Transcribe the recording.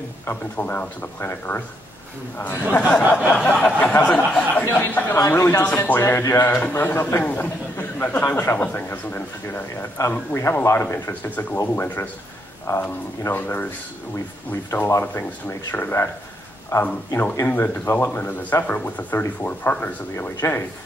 Up until now to the planet Earth. It hasn't. I'm really disappointed. Yeah, nothing. That time travel thing hasn't been figured out yet. We have a lot of interest. It's a global interest. You know, we've done a lot of things to make sure that, in the development of this effort with the 34 partners of the OHA,